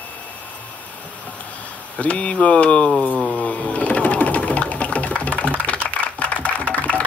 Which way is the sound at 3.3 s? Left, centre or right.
Left.